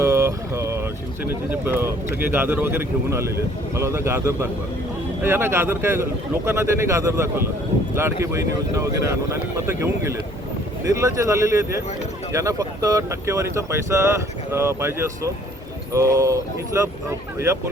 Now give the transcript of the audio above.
शिवसेनेचे जे सगळे गाजर वगैरे घेऊन आलेले आहेत, मला होता गाजर दाखवा. यांना गाजर काय, लोकांना त्यांनी गाजर दाखवलं, लाडकी बहीण योजना वगैरे आणून आणि मतं घेऊन गेलेत. निर्लज्ज झालेले आहेत हे. यांना फक्त टक्केवारीचा पैसा पाहिजे असतो. इथला या.